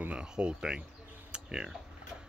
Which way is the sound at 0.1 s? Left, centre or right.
Right.